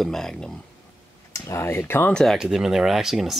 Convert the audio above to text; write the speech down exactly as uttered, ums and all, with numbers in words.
The Magnum. I had contacted them and they were actually gonna